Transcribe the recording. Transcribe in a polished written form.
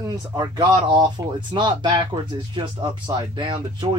Are god awful. It's not backwards, it's just upside down. The